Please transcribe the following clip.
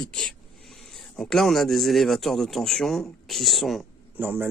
Donc là, on a des élévateurs de tension qui sont normalement.